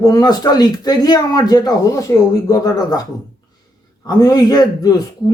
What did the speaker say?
উপন্যাসটা লিখতে গিয়ে আমার যেটা হলো সেই অভিজ্ঞতাটা দারুণ। আমি ওই যে স্কুল।